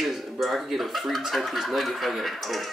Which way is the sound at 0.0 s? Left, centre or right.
Centre.